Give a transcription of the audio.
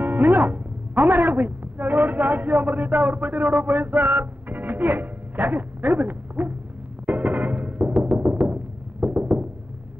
നിങ്ങളോ? അവന്മാരോട് പോയി? ഞങ്ങളോട് ഡാൻസ് ചെയ്യാൻ പറഞ്ഞിട്ട് അവർ പെണ്ണിനോട് പോയി സാർ.